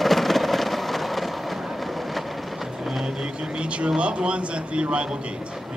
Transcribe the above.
And you can meet your loved ones at the arrival gate.